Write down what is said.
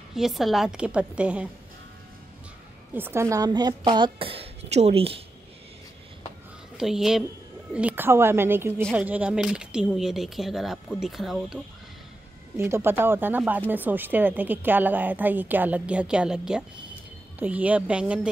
ये सलाद के पत्ते हैं, इसका नाम है पाक चोरी। तो ये लिखा हुआ है मैंने, क्योंकि हर जगह मैं लिखती हूँ। ये देखें अगर आपको दिख रहा हो तो, नहीं तो पता होता है ना, बाद में सोचते रहते हैं कि क्या लगाया था, ये क्या लग गया, क्या लग गया। तो ये अब बैंगन।